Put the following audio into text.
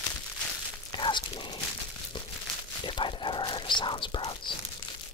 Asked me if I'd ever heard of Sound Sprouts.